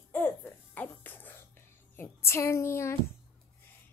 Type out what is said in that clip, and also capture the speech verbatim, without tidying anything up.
Ever. I Inteleon.